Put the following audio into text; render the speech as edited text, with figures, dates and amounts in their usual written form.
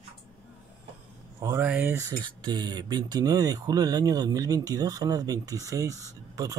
Ahora es 29 de julio del año 2022, son las 26, pues.